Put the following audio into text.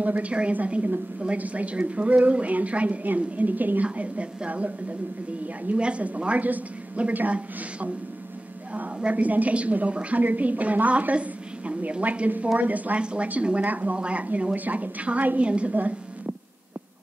Libertarians, I think, in the legislature in Peru, and trying to and indicating that the U.S. has the largest libertarian representation with over 100 people in office, and we elected four this last election and went out with all that, you know, which I could tie into the.